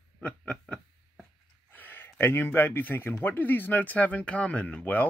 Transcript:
And you might be thinking, what do these notes have in common? Well,